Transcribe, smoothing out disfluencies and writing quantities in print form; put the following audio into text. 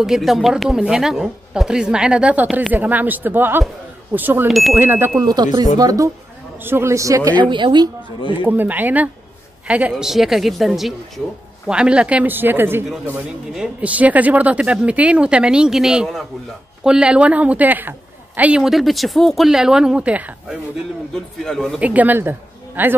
جدا برضو من هنا تطريز معانا، ده تطريز يا جماعة مش طباعه. والشغل اللي فوق هنا ده كله تطريز برضو، شغل شياكه قوي قوي. والكم معانا حاجة شياكه جدا دي. وعامل لها كام الشياكه دي؟ 280 جنيه. الشياكه دي برضو هتبقى ب 280 جنيه. ألوانها كلها، كل ألوانها متاحة، اي موديل بتشوفوه كل ألوانه متاحة. اي موديل من دول في ألوانه. إيه الجمال ده؟ عايزه.